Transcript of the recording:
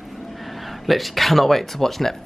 Literally cannot wait to watch Netflix.